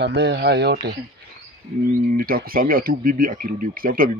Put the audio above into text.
Samehe haya yote. Nitakusamea tu bibi akirudi. Ukitafuta bibi.